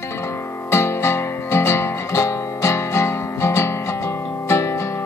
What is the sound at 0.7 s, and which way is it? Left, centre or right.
Music, left.